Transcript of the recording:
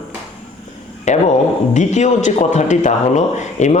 এবং দ্বিতীয় যে কথাটি তা হলো, ইমাম